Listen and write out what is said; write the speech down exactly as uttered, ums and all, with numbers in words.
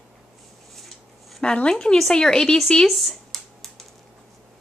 Madeline, can you say your A B Cs?